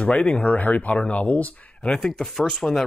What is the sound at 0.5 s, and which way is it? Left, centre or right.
Speech, left.